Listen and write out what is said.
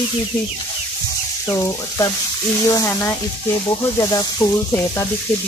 की थी तो तब ये है ना, इसके बहुत ज़्यादा फूल थे, तब इसके।